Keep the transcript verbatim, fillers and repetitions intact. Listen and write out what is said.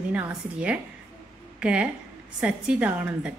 ஆசிரியர் க. சச்சிதானந்தன்.